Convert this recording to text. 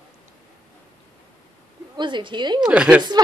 Was he teething?